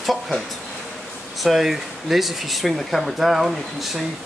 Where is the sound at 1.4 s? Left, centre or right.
Centre.